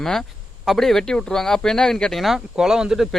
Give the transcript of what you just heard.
அப்படியே வெட்டி விட்டுருவாங்க. அப்போ என்ன ஆகுன்னு கேட்டிங்கன்னா, குளம் வந்துட்டு.